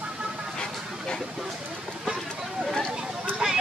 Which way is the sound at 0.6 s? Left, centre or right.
Centre.